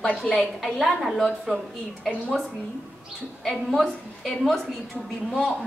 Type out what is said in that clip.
But like I learn a lot from it, and mostly to be more.